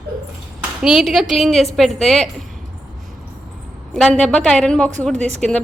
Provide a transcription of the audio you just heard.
నీట్గా క్లీన్ చేసి పెడితే దాని దెబ్బకి ఐరన్ బాక్స్ కూడా తీసి కింద.